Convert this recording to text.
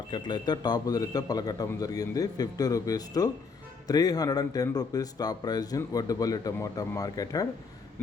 మార్కెట్లో అయితే టాప్ ధర అయితే పలకటం జరిగింది. ₹50 to ₹310 top price in Vaddipalli tomato market.